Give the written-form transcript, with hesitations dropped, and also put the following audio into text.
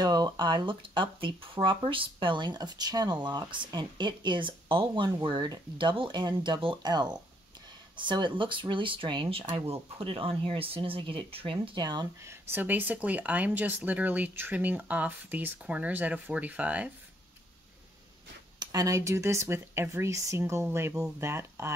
So I looked up the proper spelling of Channellocks, and it is all one word, double N, double L. So it looks really strange. I will put it on here as soon as I get it trimmed down. So basically, I'm just literally trimming off these corners at a 45. And I do this with every single label that I